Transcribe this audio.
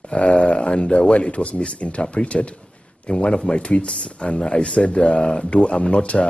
And well, it was misinterpreted in one of my tweets, and I said, though I'm not